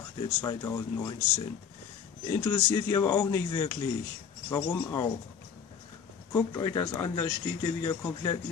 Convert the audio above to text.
2019. Interessiert die aber auch nicht wirklich. Warum auch? Guckt euch das an, da steht ihr wieder komplett.